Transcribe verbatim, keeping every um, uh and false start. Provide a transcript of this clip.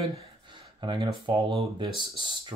And I'm gonna follow this